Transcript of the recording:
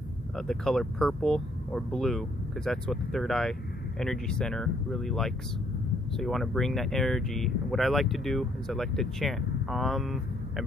The color purple or blue, because that's what the third eye energy center really likes. So you want to bring that energy. And what I like to do is I like to chant. And